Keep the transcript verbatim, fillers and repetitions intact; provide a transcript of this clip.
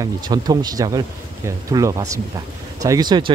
전통시장을 예, 둘러봤습니다. 자, 여기서.